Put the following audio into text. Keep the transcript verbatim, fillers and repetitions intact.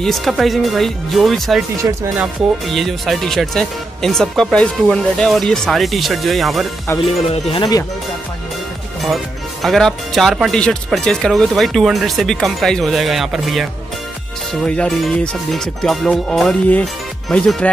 इसका प्राइसिंग भी भाई जो भी सारी टी शर्ट्स मैंने आपको, ये जो सारी टी शर्ट्स हैं इन सब का price two hundred है। और ये सारी टी शर्ट जो है यहाँ पर अवेलेबल हो जाती है ना भैया। और अगर आप चार पांच T shirts purchase करोगे तो भाई टू हंड्रेड से भी कम प्राइस हो जाएगा यहाँ पर भैया। सो यार ये सब देख सकते हो आप लोग। और ये भाई जो ट्रैक।